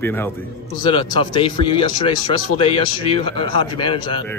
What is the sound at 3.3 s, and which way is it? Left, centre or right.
Speech, centre.